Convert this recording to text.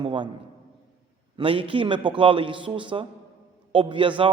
На який ми поклали Ісуса, обв'язали.